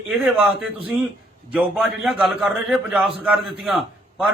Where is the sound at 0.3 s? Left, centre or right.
Centre.